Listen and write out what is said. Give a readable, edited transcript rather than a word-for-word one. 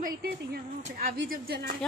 बैठे थे यहाँ पे, अभी जब जलाए।